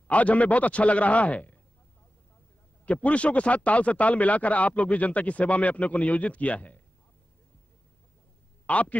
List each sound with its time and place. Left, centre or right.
0.1 s speech: left
2.8 s speech: left
8.6 s a man's voice: left